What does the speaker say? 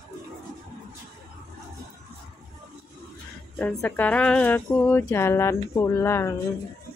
Dan sekarang aku jalan pulang.